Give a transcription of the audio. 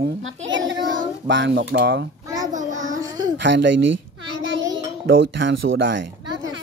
បានមកដល់ផែនដីនេះដូចឋានសួគ៌ដែរ។